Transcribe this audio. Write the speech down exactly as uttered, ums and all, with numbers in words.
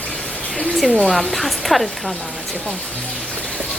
친구가 파스타를 틀어놔가지고.